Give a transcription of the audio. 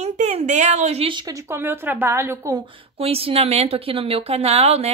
Entender a logística de como eu trabalho com ensinamento aqui no meu canal, né?